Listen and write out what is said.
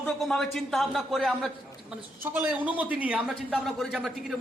রকম ভাবে চিন্তা ভাবনা করে আমরা মানে সকলের অনুমতি নিয়ে আমরা চিন্তা ভাবনা করেছি আমরা টিকিটের।